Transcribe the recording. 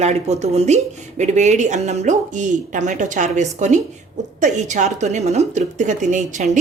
ఆడిపోతూ ఉంది. వేడివేడి అన్నంలో ఈ టమాటో చారు వేసుకొని ఉత్త ఈ చారుతోనే మనం తృప్తిగా తినేయచ్చండి.